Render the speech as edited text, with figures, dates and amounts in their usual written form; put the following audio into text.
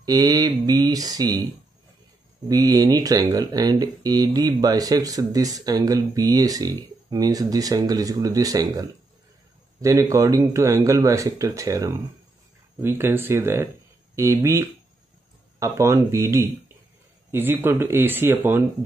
ABC be any triangle and AD bisects this angle BAC, means this angle is equal to this angle, then according to angle bisector theorem, we can say that AB upon BD is equal to AC upon